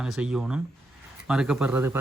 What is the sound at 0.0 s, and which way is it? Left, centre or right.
Speech, centre.